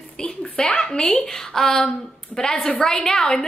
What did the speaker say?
things at me. But as of right now, in